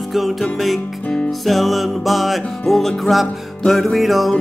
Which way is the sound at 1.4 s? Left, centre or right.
Centre.